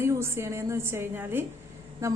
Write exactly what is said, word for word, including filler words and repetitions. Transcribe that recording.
Use ചെയ്യണേന്ന് വെച്ച് കഴിഞ്ഞാൽ.